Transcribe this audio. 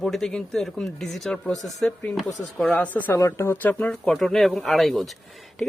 বডিতে কিন্তু এরকম ডিজিটাল প্রসেসে প্রিন্ট প্রসেস করা আছে। সালোয়ারটা হচ্ছে আপনার কটনে এবং 2.5 গজ, ঠিক।